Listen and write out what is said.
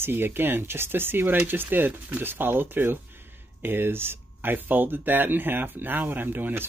See, again, just to see what I just did and just follow through, is I folded that in half. Now what I'm doing is